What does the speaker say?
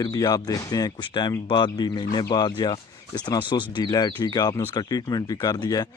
फिर भी आप देखते हैं कुछ टाइम बाद भी, महीने बाद या इस तरह सुस्त ढीला है, ठीक है, आपने उसका ट्रीटमेंट भी कर दिया है।